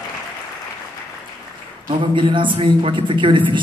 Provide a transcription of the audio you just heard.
Naomba mgeni rasmi kwa kipekee unifikishie.